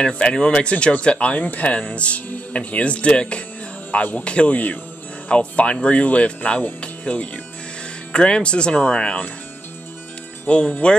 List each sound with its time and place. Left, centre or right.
0.0 s speech: centre
10.4 s speech: left